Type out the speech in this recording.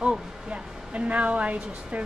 Oh, yeah. And now I just throw